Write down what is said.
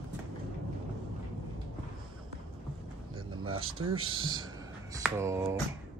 Then the masters. So.